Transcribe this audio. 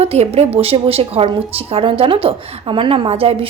থেবড়ে বসে বসে ঘর মুছছি, কারণ জানো তো আমার না মাজায়।